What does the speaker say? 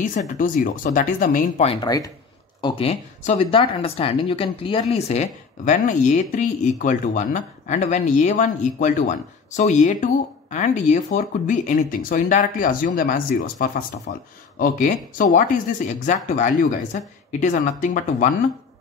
Reset to 0. So that is the main point, right? Okay, so with that understanding, you can clearly say when A3 equal to 1 and when A1 equal to 1. So A2 and A4 could be anything. So indirectly assume them as zeros for first of all. Okay, so what is this exact value, guys? It is nothing but 1.